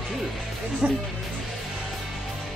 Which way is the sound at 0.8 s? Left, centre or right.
Right.